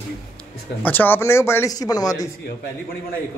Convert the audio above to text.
इसका। अच्छा, आपने 42 की बनवा दी? पहली बनी बनाई।